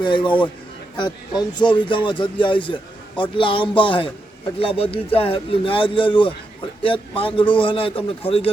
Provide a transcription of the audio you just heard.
આવ્યા હોય. આ 300 વીઘામાં જગ્યા છે, આટલા આંબા હે, એટલા બગીચા હે, એટલી નારિયેળ હોય, પણ એક પાંદડું હે ને તમને ખરી.